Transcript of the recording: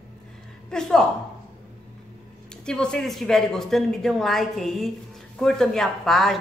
Pessoal, se vocês estiverem gostando, me dê um like aí, curta a minha página.